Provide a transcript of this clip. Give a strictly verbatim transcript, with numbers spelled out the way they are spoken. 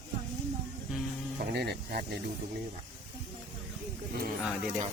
อืม ฝั่งนี้เนี่ยชัดเนี่ยดูตรงนี้ป่ะ อ่าเดี๋ยวเดี๋ยว